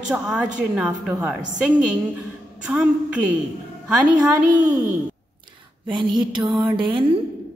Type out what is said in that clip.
Charged in after her, singing triumphantly, "Honey, honey." When he turned in,